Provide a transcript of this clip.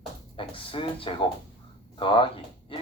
x제곱 더하기.